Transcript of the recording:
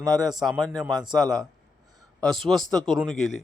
सामान्य माणसाला अस्वस्थ करून गेली.